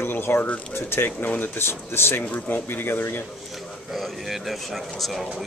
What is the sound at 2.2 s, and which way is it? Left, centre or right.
Speech, left.